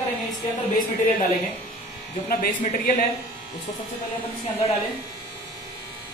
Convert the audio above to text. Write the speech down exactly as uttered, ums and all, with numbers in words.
करेंगे, इसके अंदर बेस मटेरियल डालेंगे। जो अपना बेस मटेरियल है उसको सबसे पहले अपन इसके अंदर डालें।